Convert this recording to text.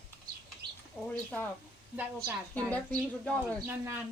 โอ้ลิซ่า ได้โอกาสไป ทีมแบ็คพิงค์สุดยอดเลย นานๆ